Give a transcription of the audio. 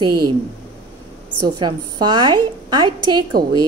Same. So from 5, I take away